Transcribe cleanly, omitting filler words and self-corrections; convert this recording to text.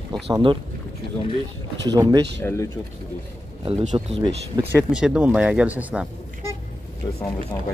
94 315 315 53 35. 53 35. Bitish 77 bundan ya kelishasizlarmi? 91.